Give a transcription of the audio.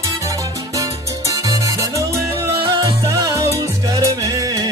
Ya no vuelvas a buscarme.